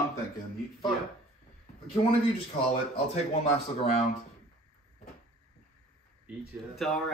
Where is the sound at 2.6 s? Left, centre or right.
Left.